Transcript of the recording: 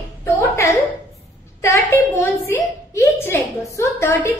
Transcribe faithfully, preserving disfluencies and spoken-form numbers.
Total thirty bones in each leg. So thirty.